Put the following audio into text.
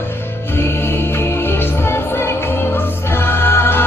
Ти грієш серце і уста.